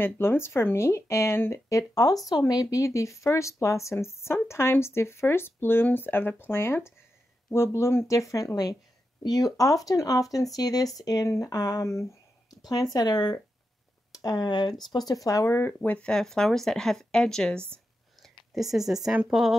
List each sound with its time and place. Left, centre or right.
0.0 s speech: left
8.1 s speech: left
9.2 s speech: left
12.4 s a sound: left
12.9 s speech: left
14.9 s speech: left
15.5 s speech: left
16.1 s speech: centre
18.2 s a sound: centre